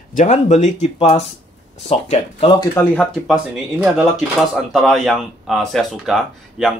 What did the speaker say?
Jangan beli kipas soket. Kalau kita lihat kipas ini, ini adalah kipas antara yang saya suka, yang